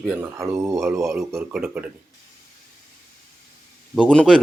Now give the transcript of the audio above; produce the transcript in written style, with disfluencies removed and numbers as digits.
येणार हळू हळू हळू कर, कडकडनी. बघू नको.